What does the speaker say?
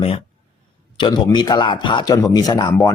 ไหมจนผมมีตลาดพระจนผมมีสนามบอล